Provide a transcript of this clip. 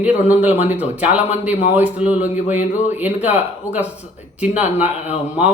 200 మందితో. చాలామంది మావోయిస్టులు లొంగిపోయినరు. వెనుక ఒక చిన్న.